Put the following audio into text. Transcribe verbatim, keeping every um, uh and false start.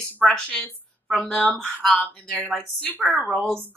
Brushes from them, um, and they're like super rose